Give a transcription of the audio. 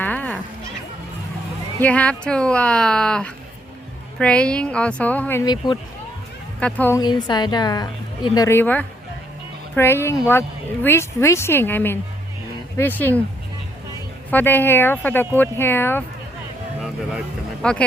You have to praying also when we put กระทง inside in the river. Praying what wishing, I mean wishing for the health, for the good health. Now the light can make. Okay.